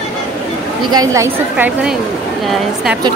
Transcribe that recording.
जी guys like subscribe करें, Snapchat.